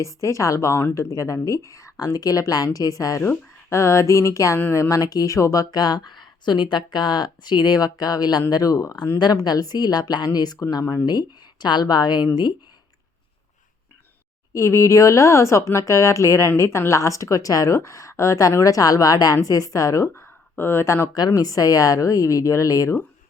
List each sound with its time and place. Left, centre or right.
0.0 s a woman's voice: left
3.2 s a woman's voice: left
9.1 s speech: left
11.0 s speech: left
14.5 s a woman's voice: left
21.1 s a woman's voice: left